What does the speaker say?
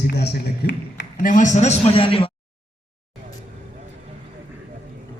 તુલસીદાસે લખ્યું અને એમાં સરસ મજાની.